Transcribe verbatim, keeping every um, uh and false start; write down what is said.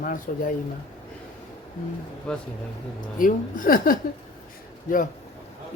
માણસો જાય એમાં. હમ. પછી એવું જો.